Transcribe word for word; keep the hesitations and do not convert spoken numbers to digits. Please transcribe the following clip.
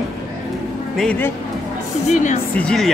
Neydi? Sicilya. Sicilya.